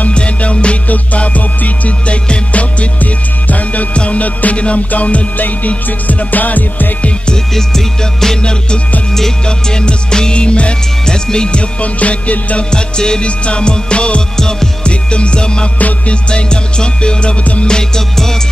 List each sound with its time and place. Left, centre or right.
0.1 s music: left
7.5 s music: centre
8.4 s music: left
11.8 s music: left
12.7 s music: centre
14.3 s music: centre
14.9 s music: left